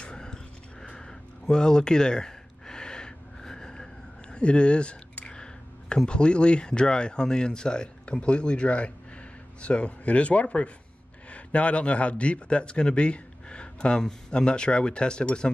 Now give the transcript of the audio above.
Well, looky there. It is completely dry on the inside, completely dry. So it is waterproof. Now I don't know how deep that's going to be. I'm not sure I would test it with something.